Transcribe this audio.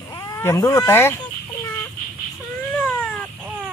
Diam dulu, Teh.